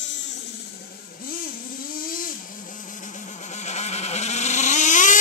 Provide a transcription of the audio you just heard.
(no speech)